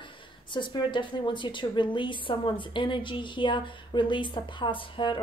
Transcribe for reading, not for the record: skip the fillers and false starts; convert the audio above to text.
So Spirit definitely wants you to release someone's energy here, release the past hurt.